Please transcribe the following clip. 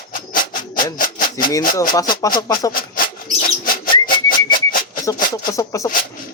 Ayan, simento. Pasok, pasok, pasok. Pasok, pasok, pasok, pasok.